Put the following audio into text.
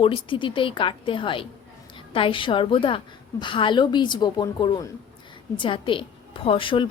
পরিস্থিতিতেই কাটতে হয়। তাই সর্বদা ভালো বীজ বপন করুন, যাতে ফসল।